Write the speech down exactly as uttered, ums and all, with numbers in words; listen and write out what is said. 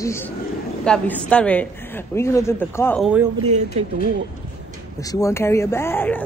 Got me stuttering. We gonna take the car all the way over there and take the walk. But she wanna carry a bag.